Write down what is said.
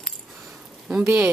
Um beijo.